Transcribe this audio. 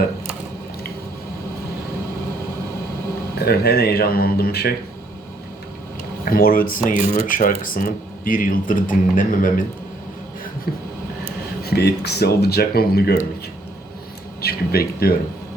Evet, en heyecanlandığım şey Mor ve Ötesi'nin 23 şarkısını bir yıldır dinlemememin bir etkisi olacak mı bunu görmek. Çünkü bekliyorum.